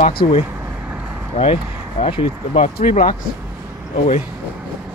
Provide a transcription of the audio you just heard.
Blocks away, right? Actually, it's about 3 blocks away.